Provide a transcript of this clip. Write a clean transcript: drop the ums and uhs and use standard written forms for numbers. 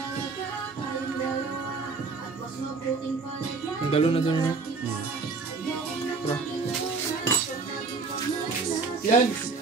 Ang galo na dyan, no? Yan.